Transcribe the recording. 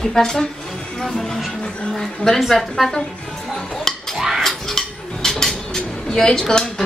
کی پرتم؟ برنج بر تو پرتم؟ یا هیچ کدام.